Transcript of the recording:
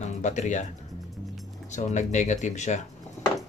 baterya. So nag-negative siya.